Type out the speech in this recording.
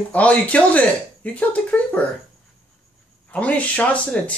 Oh, you killed it! You killed the creeper! How many shots did it